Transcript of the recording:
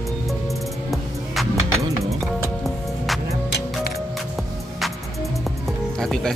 Yun, no? Hati tayo.